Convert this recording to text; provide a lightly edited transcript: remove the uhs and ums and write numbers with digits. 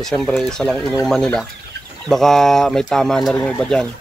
Siyempre, isa lang inuman nila. Baka may tama na rin yung iba dyan.